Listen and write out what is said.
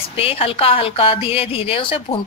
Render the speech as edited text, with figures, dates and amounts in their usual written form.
पे हल्का हल्का धीरे धीरे उसे भूनते।